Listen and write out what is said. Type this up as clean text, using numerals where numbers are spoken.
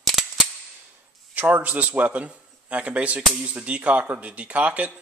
Charge this weapon. I can basically use the decocker to decock it.